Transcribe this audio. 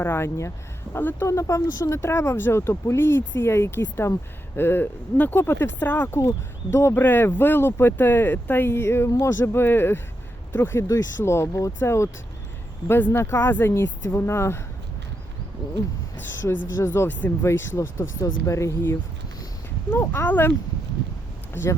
Покарання. Але то, напевно, що не треба вже ото поліція, якісь там накопати в сраку, добре вилупити, та й може би трохи дійшло, бо оце от безнаказаність, вона щось вже зовсім вийшло, то все з берегів. Ну, але вже.